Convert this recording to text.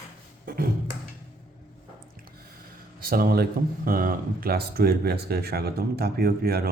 আসসালামু আলাইকুম, ক্লাস 12-এ আজকে স্বাগতম। তাপীয় ক্রিয়ার।